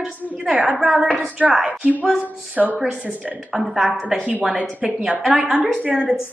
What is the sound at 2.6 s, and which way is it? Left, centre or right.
A woman's voice, centre.